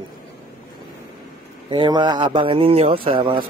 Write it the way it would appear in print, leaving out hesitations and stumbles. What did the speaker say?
Kaya mga abangan ninyo sa mga